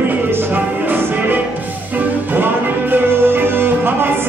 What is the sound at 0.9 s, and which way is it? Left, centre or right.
Music, right.